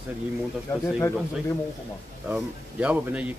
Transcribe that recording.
Ja, jeden Montag spazieren Ja, der fällt unsere Demo auch immer. Ja, aber wenn er hier